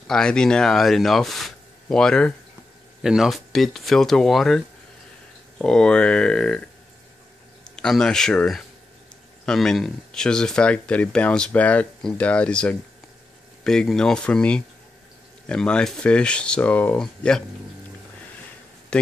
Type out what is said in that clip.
I did not add enough water, enough bit filter water, or I'm not sure. I mean, just the fact that it bounced back, that is a big no for me and my fish. So yeah.